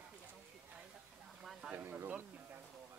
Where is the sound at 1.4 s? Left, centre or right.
Centre.